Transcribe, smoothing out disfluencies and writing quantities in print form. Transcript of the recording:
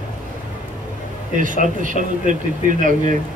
ایہہ ست شبد تے ٹپی لگ جائے۔